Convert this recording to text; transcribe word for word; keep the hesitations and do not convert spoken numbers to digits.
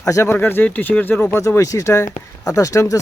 अशा प्रकारचे tissue culture रोपाचं वैशिष्ट्य आहे. आता स्टंपचं.